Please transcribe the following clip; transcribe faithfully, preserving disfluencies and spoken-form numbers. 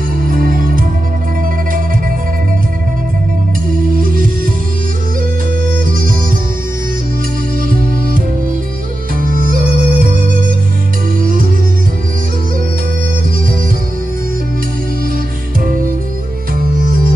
(no speech)